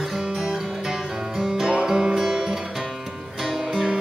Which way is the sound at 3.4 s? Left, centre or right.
Centre.